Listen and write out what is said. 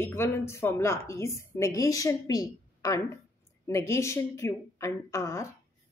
Equivalence formula is negation P and negation Q and R.